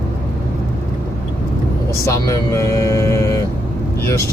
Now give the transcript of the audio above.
O samym jeszcze.